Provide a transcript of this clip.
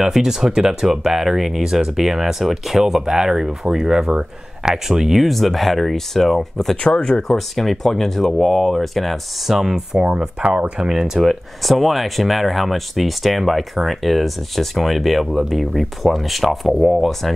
Now, if you just hooked it up to a battery and used it as a BMS, it would kill the battery before you ever actually use the battery. So with the charger, of course, it's going to be plugged into the wall, or it's going to have some form of power coming into it. So it won't actually matter how much the standby current is. It's just going to be able to be replenished off the wall, essentially.